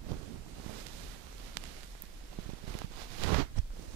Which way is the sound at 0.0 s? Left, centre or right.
Right.